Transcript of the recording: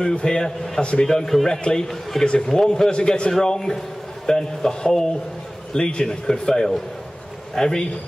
Move here has to be done correctly, because if one person gets it wrong, then the whole legion could fail. Every